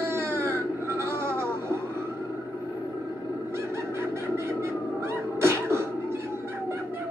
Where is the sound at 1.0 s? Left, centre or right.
Right.